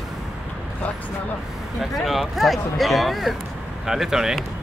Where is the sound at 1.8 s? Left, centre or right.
Centre.